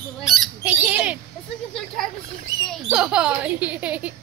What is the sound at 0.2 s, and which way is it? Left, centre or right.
Goose, centre.